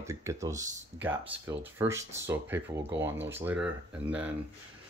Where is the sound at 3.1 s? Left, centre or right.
Right.